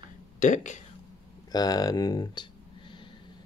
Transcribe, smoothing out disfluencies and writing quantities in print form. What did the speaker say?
deck, and